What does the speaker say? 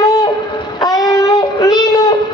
المؤمن.